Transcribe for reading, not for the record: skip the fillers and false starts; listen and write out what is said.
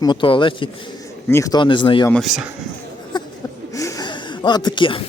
Туалеті ніхто не знайомився. Отаке.